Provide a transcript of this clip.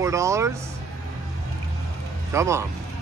Come on.